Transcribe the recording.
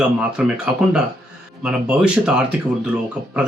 మాత్రమే కాకుండా మన భవిష్యత్ ఆర్థిక వృద్ధిలో ఒక